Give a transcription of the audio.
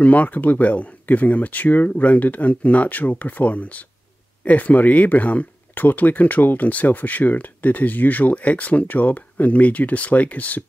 Remarkably well, giving a mature, rounded and natural performance. F. Murray Abraham, totally controlled and self-assured, did his usual excellent job and made you dislike his